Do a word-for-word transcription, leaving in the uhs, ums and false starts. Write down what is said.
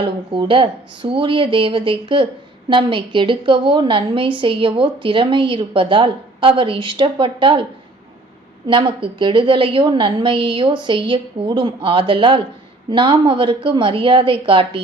கூட சூரிய தேவதைக்கு நம்மை கெடுக்கவோ நன்மை செய்யவோ திறமை இருப்பதால் அவர் இஷ்டப்பட்டால் நமக்கு கெடுதலையோ நன்மையையோ செய்யக்கூடும். ஆதலால் நாம் அவருக்கு மரியாதை காட்டி.